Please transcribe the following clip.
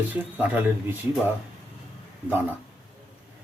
কাঁঠালের বিচি বা দানা।